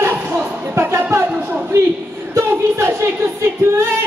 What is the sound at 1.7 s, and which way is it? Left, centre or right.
Speech, right.